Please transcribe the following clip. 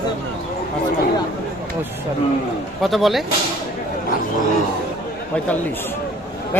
ও sorry, কত বলে? 45।